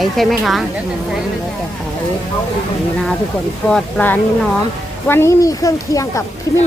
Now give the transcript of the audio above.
ใช่ไหมคะแล้วแต่ไซส์ นี่นะคะทุกคนทอดปลานิลหอม วันนี้มีเครื่องเคียงกับขมิ้น